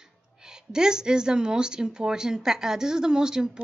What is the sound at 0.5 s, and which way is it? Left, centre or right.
A woman's voice, centre.